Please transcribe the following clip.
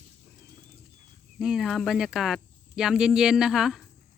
นี่นะคะบรรยากาศยามเย็นๆนะคะ